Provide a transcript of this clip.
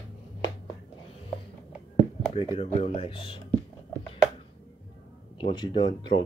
Break it up real nice. Once you're done, throw